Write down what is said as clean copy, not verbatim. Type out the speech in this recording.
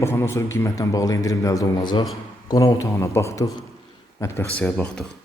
Baxandan sonra qiymətlə bağlı endirim də əldə olunacaq. Qonaq otağına baxdıq, mətbəx hissəyə baxdıq.